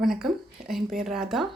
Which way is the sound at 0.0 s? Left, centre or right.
Centre.